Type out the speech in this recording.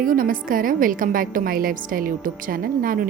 ನಮಸ್ಕಾರ, welcome back to my lifestyle YouTube channel. ನಾನು.